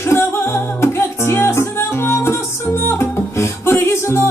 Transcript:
Вам, как тесно вам, но снова произносит.